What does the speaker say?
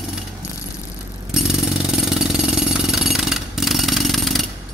(no speech)